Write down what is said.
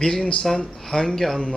Bir insan hangi